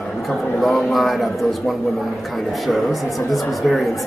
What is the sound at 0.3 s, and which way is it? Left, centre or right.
A man's voice, centre.